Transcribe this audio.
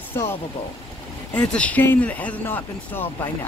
Solvable. And it's a shame that it has not been solved by now.